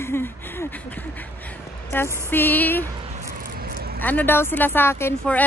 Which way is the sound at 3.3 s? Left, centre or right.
Right.